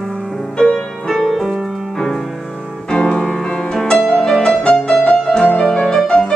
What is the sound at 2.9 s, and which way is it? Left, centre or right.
Music, centre.